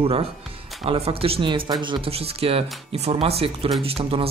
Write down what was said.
Rurach, ale faktycznie jest tak, że te wszystkie informacje, które gdzieś tam do nas